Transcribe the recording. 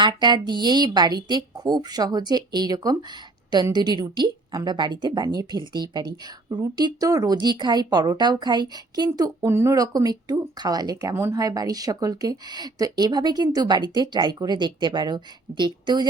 আটা দিয়েই বাড়িতে খুব সহজে এইরকম তন্দুরি রুটি আমরা বাড়িতে বানিয়ে ফেলতেই পারি। রুটি তো রোজই খাই, পরোটাও খাই, কিন্তু অন্যরকম একটু খাওয়ালে কেমন হয় বাড়ির সকলকে। তো এভাবে কিন্তু বাড়িতে ট্রাই করে দেখতে পারো, দেখতেও।